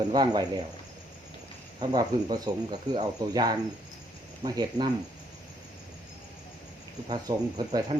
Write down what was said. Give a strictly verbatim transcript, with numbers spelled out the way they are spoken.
พิ่นวางไว้แล้ว คำว่าพึงประสงค์ก็คือเอาตัวอย่าง มาเฮ็ดนำ คือพระสงฆ์เพิ่นไปทาง